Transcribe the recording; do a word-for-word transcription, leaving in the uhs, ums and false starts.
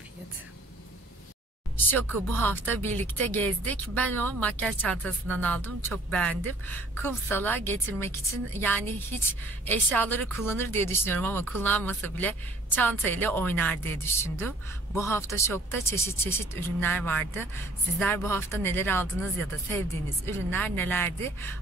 Fiyatı. Şok'u bu hafta birlikte gezdik. Ben o makyaj çantasından aldım. Çok beğendim. Kumsal'a getirmek için, yani hiç eşyaları kullanır diye düşünüyorum ama kullanmasa bile çantayla oynar diye düşündüm. Bu hafta Şok'ta çeşit çeşit ürünler vardı. Sizler bu hafta neler aldınız ya da sevdiğiniz ürünler nelerdi?